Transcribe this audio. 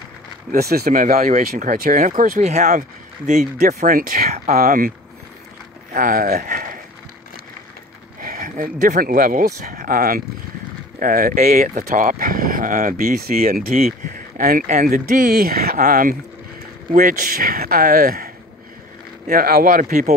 The system evaluation criteria. And of course we have the different levels, A at the top, B, C, and D, and the D, which a lot of people